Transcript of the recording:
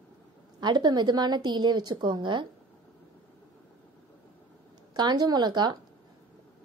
அடுப்பை மிதமான தீயிலே வச்சுக்கோங்க. காஞ்ச மிளகா.